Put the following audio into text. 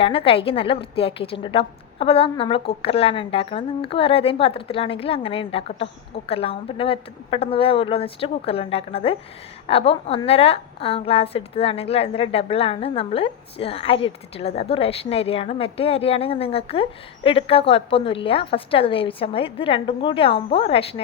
കഴുകി നല്ല വൃത്തിയാക്കിയിട്ടുണ്ട് കേട്ടോ. അപ്പോൾ അതാ നമ്മൾ കുക്കറിലാണ് ഉണ്ടാക്കുന്നത്. നിങ്ങൾക്ക് വേറെ ഏതെങ്കിലും പാത്രത്തിലാണെങ്കിൽ അങ്ങനെ ഉണ്ടാക്കാം കേട്ടോ. കുക്കറിലാവും പിന്നെ പെട്ടെന്ന് വേവുമല്ലോ എന്ന് വെച്ചിട്ട് കുക്കറിൽ ഉണ്ടാക്കണത്. അപ്പം 1.5 ഗ്ലാസ് എടുത്തതാണെങ്കിൽ അതിന്റെ ഡബിളാണ് നമ്മൾ അരി എടുത്തിട്ടുള്ളത്. അത് റേഷൻ അരിയാണ്. മറ്റേ അരിയാണെങ്കിൽ നിങ്ങൾക്ക് എടുക്കാൻ കുഴപ്പമൊന്നുമില്ല, ഫസ്റ്റ് അത് വേവിച്ചാൽ മതി. ഇത് രണ്ടും കൂടി ആകുമ്പോൾ റേഷൻ.